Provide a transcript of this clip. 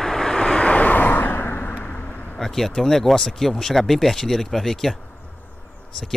Aqui, ó, tem um negócio aqui, ó. Vamos chegar bem pertinho dele aqui pra ver aqui, ó. Isso aqui.